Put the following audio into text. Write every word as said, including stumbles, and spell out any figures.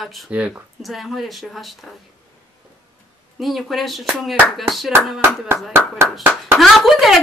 Yego. Nzajya nkoresha iyo hashtag, ninyikoresha icyumweru kigashira, n'abandi bazayikoresha, nta kundi.